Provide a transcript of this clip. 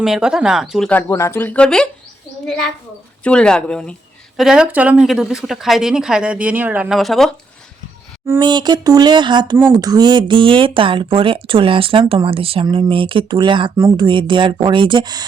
মেয়ের কথা না, চুল কাটবো না, চুল কি করবি? রাখবো। চুল রাখবে উনি। তো যাই হোক, চলো মেয়েকে দুধ বিস্কুটটা খাই দিয়ে নি, খাই দাই দিয়ে নিয়ে রান্না বসাবো। মেয়েকে তুলে হাত মুখ ধুয়ে দিয়ে তারপরে চলে আসলাম তোমাদের সামনে। মেয়েকে তুলে হাত মুখ ধুয়ে দেওয়ার পরেই যে